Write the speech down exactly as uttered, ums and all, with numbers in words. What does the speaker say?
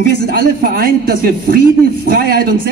Wir sind alle vereint, dass wir Frieden, Freiheit und